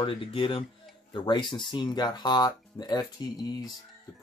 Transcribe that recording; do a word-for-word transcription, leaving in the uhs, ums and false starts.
To get them. The racing scene got hot. The F T Es, the